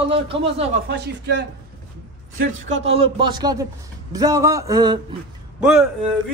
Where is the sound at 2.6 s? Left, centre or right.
Centre.